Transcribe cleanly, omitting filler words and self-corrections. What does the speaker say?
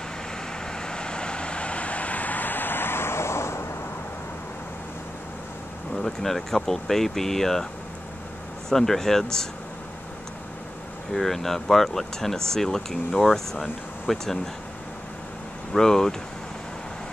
We're looking at a couple baby thunderheads here in Bartlett, Tennessee, looking north on Whitten Road.